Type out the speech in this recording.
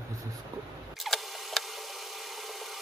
Francisco.